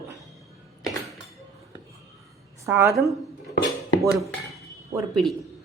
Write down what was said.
சாதம் ஒரு பிடி.